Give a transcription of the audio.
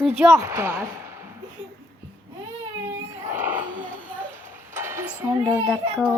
Sıcaktır. Son 4 dakika.